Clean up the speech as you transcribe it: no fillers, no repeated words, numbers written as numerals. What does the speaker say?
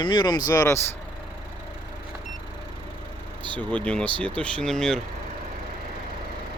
Міром зараз. Сьогодні у нас є товщиномір.